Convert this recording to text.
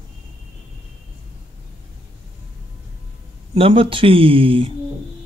Number 3.